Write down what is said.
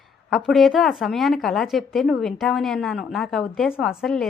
అప్పుడేదో ఆ సమయానికి అలా చెప్తే నువ్వు వింటావని అన్నాను. నాకు ఆ ఉద్దేశం అసలు లేదు.